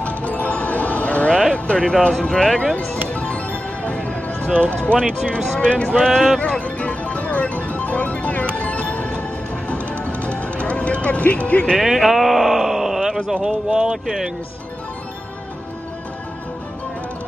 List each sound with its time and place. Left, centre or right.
0.0 s music: left
1.5 s a sound: centre
2.0 s speech: centre
2.7 s music: centre
4.6 s speech: left
5.9 s speech: centre
6.6 s music: left
11.8 s speech: centre